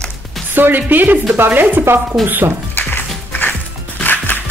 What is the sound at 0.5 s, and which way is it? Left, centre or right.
Speech, right.